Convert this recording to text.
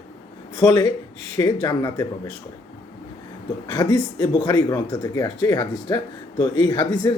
ফলে সে জান্নাতে প্রবেশ করে। তো হাদিস বুখারী গ্রন্থ থেকে আসছে এই হাদিসটা। তো এই হাদিসের